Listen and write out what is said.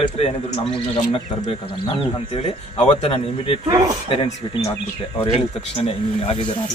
ಏನಿದ್ರು ನಮ್ಮ ಗಮನಕ್ಕೆ ತರಬೇಕು ಅದನ್ನ ಅಂತೇಳಿ ಅವತ್ತೇ ನಾನು immediate parents meeting ಆಗ್ಬಿಟ್ಟೆ. ಅವ್ರು ಹೇಳಿದ ತಕ್ಷಣ ಹಿಂಗೆ ಹಿಂಗೆ ಆಗಿದೆ.